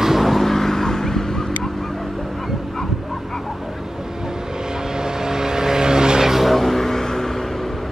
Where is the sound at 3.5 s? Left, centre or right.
Centre.